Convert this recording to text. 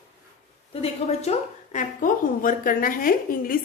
तो देखो बच्चों, आपको होमवर्क करना है इंग्लिश।